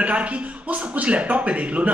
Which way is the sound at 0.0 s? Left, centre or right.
Right.